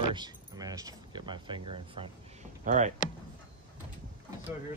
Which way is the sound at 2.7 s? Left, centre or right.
Right.